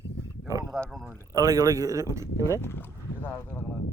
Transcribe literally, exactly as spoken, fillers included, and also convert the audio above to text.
അവിടേക്ക് അവിടേക്ക് എവിടെ? താഴത്ത് കിടക്കണത്.